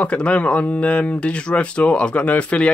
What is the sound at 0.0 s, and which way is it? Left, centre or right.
Speech, left.